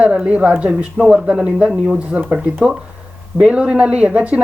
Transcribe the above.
ರಲ್ಲಿ ರಾಜ ವಿಷ್ಣುವರ್ಧನನಿಂದ ನಿಯೋಜಿಸಲ್ಪಟ್ಟಿತ್ತು. ಬೇಲೂರಿನಲ್ಲಿ ಯಗಚಿ.